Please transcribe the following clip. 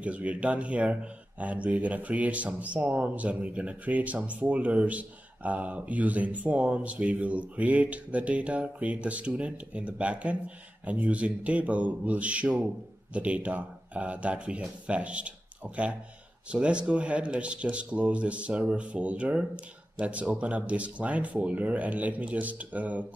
Because we are done here, and we're gonna create some forms and we're gonna create some folders. Using forms, we will create the data, create the student in the backend, and using table will show the data that we have fetched. Okay, so let's go ahead, let's just close this server folder. Let's open up this client folder, and let me just